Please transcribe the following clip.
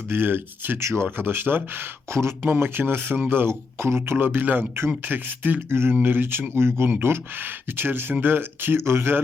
Diye geçiyor arkadaşlar. Kurutma makinesinde kurutulabilen tüm tekstil ürünleri için uygundur. İçerisindeki özel